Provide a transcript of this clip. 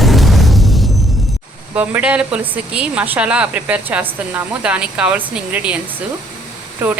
బొమ్మిడాయల పులుసుకి masala prepare చేస్తున్నాము. దానికి కావాల్సిన ఇంగ్రీడియంట్స్ 2.